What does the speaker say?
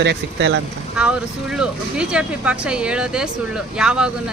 ಸರಿಯಾಗಿ ಸಿಗ್ತಾ ಇಲ್ಲ ಅಂತ. ಅವರು ಸುಳ್ಳು, BJP ಪಕ್ಷ ಹೇಳೋದೇ ಸುಳ್ಳು ಯಾವಾಗೂ.